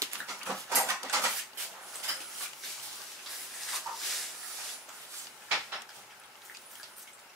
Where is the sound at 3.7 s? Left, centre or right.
Centre.